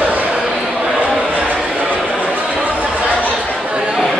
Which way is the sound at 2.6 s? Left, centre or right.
Right.